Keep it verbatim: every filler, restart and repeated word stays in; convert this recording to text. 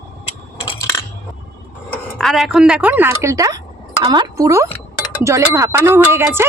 আর এখন দেখো নারকেলটা আমার পুরো জলে ভাপানো হয়ে গেছে।